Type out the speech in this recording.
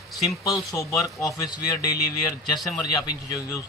Simple sober office wear, daily wear, जैसे मर्जी आप इन चीज़ों को यूज।